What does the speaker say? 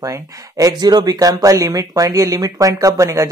Point, x0 become a limit point. ये limit point कब बनेगा?